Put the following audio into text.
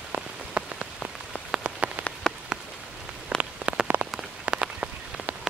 (no speech)